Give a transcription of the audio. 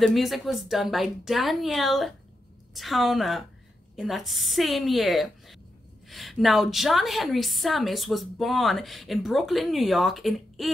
The music was done by Daniel Towner in that same year. Now, John Henry Sammis was born in Brooklyn, New York in